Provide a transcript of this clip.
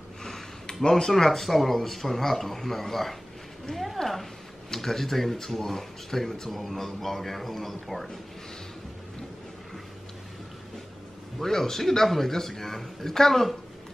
Mama shouldn't have to stop with all this Flamin' Hot though. I'm not gonna lie. Yeah. Because she's taking it to a whole nother ball game, a whole nother part. But yo, she can definitely make this again. It's kind of.